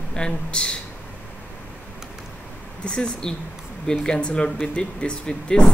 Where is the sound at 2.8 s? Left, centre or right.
Centre.